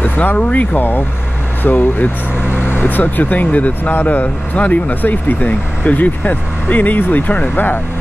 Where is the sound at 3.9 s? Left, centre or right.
Left.